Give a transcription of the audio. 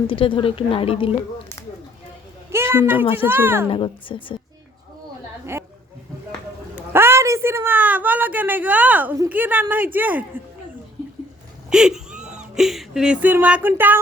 খুন্তিটা ধরে একটু নাড়িয়ে দিল। সুন্দর মাছের ঝোল রান্না করছে। ঋষির মা বলো কেন গো, কি রান্না হয়েছে? ঋষির মা কোনটা?